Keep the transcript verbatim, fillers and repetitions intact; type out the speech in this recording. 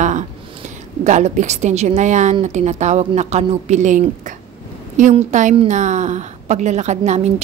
Gallop Extension na yan na tinatawag na Canopy Link. Yung time na paglalakad namin.